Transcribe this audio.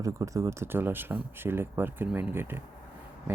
ঘুরতে ঘুরতে চলে আসলাম সেই লেক পার্কের মেইন গেটে।